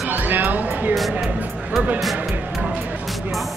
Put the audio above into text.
Now here at Urban Cafe.